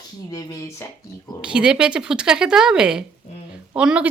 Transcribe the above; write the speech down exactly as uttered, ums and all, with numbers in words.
খিদে পেয়েছে, কি করবো? খিদে পেয়েছে, ফুচকা খেতে হবে? অন্য কিছু।